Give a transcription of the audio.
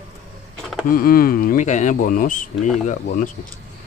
Ini kayaknya bonus. Ini juga bonus.